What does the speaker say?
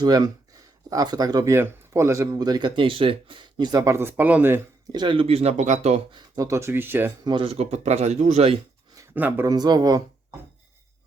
Zawsze tak robię. Wolę, żeby był delikatniejszy niż za bardzo spalony. Jeżeli lubisz na bogato, no to oczywiście możesz go podprażać dłużej, na brązowo.